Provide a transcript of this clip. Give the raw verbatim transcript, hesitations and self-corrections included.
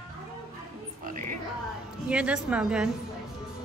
It's funny. Yeah, it does smell good.